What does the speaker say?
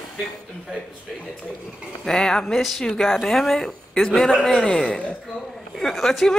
Pick up them papers straight in that table. Damn, I miss you, goddammit. It's been a minute. That's cool. What you mean?